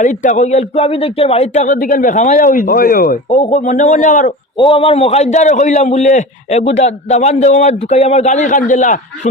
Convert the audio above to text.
বাড়িত থাকো, এলকু আমি দেখি বাড়িত থাকলে দিকেন বেখামাইয়া অই ওই, ওই। ও মনে মনে আমার, ও আমার মকাইদারে কইলাম বুলে, এগু দামান দেও আমার তুকাই আমার গাড়ি খান দিলা।